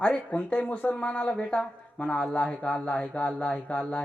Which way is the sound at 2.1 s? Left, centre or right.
Left.